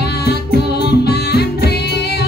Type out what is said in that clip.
Kagungan.